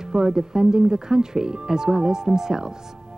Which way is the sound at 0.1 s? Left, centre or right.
Centre.